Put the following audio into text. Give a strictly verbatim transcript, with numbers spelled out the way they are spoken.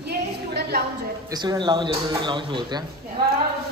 ये student lounge है। Student lounge है, स्टूडेंट लाउंज बोलते हैं।